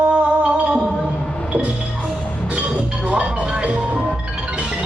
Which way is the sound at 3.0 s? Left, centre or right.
Right.